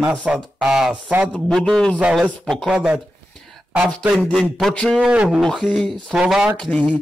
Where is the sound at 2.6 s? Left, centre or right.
Centre.